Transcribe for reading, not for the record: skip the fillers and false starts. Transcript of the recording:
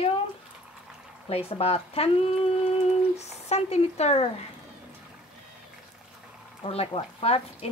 Place about 10 centimeter or like what, 5